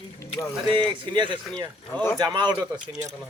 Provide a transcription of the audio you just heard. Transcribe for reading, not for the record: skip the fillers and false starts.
আরে, সিনিয়া আছে, সিনিয়া। ও, জামা উঠো তো, সিনিয়া তো না।